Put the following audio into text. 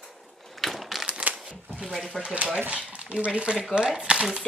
You ready for the goods? You ready for the goods?